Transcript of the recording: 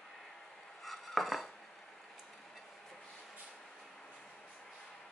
(no speech)